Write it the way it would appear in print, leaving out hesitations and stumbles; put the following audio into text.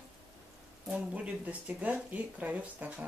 Он будет достигать и краев стакана.